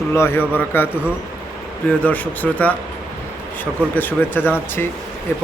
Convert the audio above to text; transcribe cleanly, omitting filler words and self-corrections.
রহমতুল্লাহি বারাকাতুহু। প্রিয় দর্শক শ্রোতা, সকলকে শুভেচ্ছা জানাচ্ছি। এ।